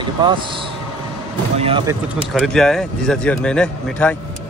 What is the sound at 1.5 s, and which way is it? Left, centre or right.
Speech, centre.